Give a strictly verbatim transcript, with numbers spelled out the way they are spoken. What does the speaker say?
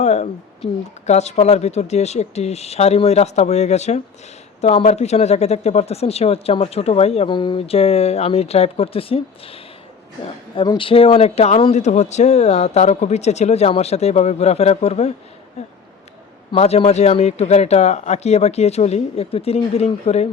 গাছপালার ভিতর দিয়ে একটি সারিময় রাস্তা বয়ে গেছে। তো আমার পিছনে যাকে দেখতে পারতেছেন সে হচ্ছে আমার ছোট ভাই এবং যে আমি ড্রাইভ করতেছি, এবং সে অনেকটা আনন্দিত হচ্ছে। তারও খুব ইচ্ছে ছিল যে আমার সাথে এভাবে ঘোরাফেরা করবে। মাঝে মাঝে আমি একটু গাড়িটা আঁকিয়ে বাঁকিয়ে চলি, একটু তিরিং বিরিং করে।